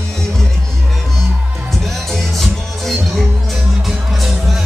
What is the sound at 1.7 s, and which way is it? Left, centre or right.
Music, centre.